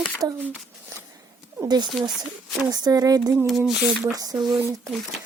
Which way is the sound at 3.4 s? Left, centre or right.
Centre.